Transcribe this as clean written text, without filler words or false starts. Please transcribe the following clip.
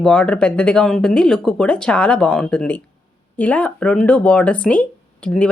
Border పెద్దదిగా ఉంటుంది, look కూడా చాలా బాగుంటుంది. ఇలా రెండు బార్డర్స్ని కింది.